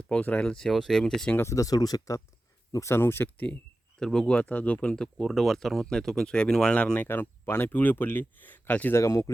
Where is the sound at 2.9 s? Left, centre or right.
Left.